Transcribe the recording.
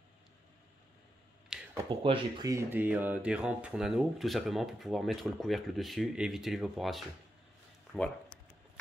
Alors pourquoi j'ai pris des rampes pour nano? Tout simplement pour pouvoir mettre le couvercle dessus et éviter l'évaporation. Voilà.